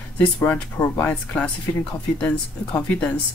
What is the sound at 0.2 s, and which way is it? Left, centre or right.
Speech, left.